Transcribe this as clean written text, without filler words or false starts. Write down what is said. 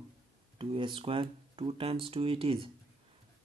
2 square, 2 times 2 it is.